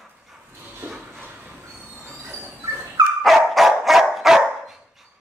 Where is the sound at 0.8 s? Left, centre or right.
Right.